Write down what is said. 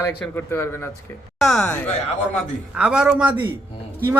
Collection করতে পারবেন আজকে। ভাই, আবার মাদি। আবারও মাদি। কি?